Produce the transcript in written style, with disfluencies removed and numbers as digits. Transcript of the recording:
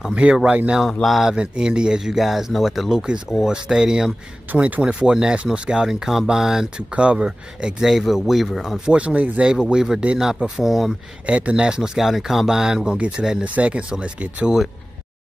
I'm here right now live in Indy, as you guys know, at the Lucas Oil Stadium, 2024 National Scouting Combine to cover Xavier Weaver. Unfortunately, Xavier Weaver did not perform at the National Scouting Combine. We're going to get to that in a second, so let's get to it.